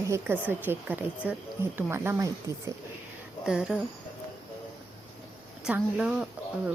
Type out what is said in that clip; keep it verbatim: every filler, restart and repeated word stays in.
हे कसं चेक करायचं हे तुम्हाला माहितीच आहे. तर चांगलं.